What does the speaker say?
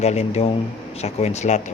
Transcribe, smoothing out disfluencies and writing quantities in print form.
Tanggalin yung sa coin slot.